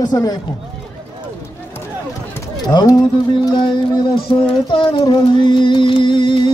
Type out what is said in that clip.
سمعكم. أعوذ بالله من الشيطان الرجيم.